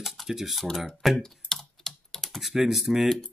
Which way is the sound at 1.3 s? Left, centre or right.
Centre.